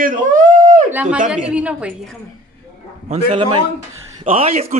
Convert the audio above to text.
La Maya ni vino, güey, déjame. ¿Dónde está la Maya? Ay, escucha.